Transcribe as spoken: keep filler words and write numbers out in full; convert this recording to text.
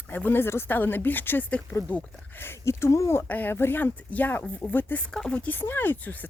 Вони зростали на більш чистих продуктах. І тому е, варіант я витиска, витісняю цю.